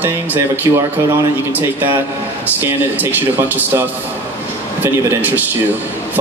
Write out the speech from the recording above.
Things. They have a QR code on it. You can take that, scan it. It takes you to a bunch of stuff. If any of it interests you.